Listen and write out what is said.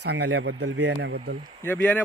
सांगाल याबद्दल, बियाण्याबद्दल? या बियाण्या.